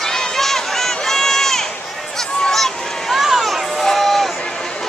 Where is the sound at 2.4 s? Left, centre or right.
Centre.